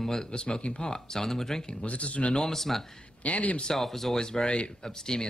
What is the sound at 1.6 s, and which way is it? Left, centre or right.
Speech, left.